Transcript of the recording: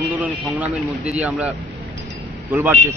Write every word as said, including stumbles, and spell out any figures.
আন্দোলন সংগ্রামের মধ্যে দিয়ে আমরা তোলবার চেষ্টা।